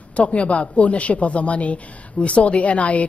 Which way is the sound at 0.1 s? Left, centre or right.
Left.